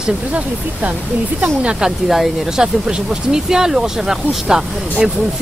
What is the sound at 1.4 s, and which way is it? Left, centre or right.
Speech, right.